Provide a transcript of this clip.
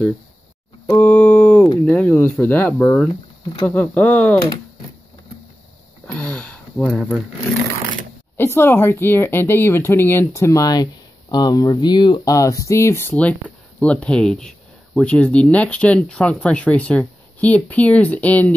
Oh, an ambulance for that burn. Whatever. It's Little Heart here, and thank you for tuning in to my review of Steve Slick LePage, which is the next gen Trunk Fresh Racer. He appears in